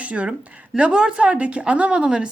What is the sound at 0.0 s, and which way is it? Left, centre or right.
A woman's voice, right.